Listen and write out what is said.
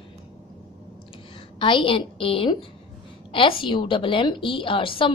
IN in, SUMMER summer.